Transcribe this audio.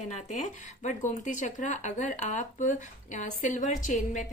पहनाते हैं, बट गोमती चक्र अगर आप सिल्वर चेन में।